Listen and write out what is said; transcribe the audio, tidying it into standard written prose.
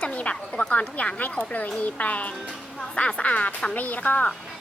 จะมีแบบอุปกรณ์ทุกอย่างให้ครบเลย มีแปรงสะอาดสะอาดสำลีแล้วก็